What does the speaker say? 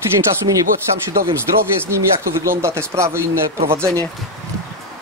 Tydzień czasu mnie nie było, sam się dowiem zdrowie z nimi, jak to wygląda, te sprawy, inne prowadzenie.